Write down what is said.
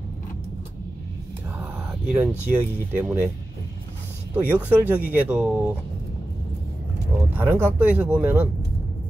자, 이런 지역이기 때문에 또 역설적이게도 다른 각도에서 보면은.